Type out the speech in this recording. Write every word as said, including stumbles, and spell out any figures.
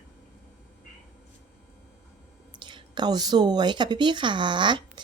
เก่าสวยค่ะพี่ๆขา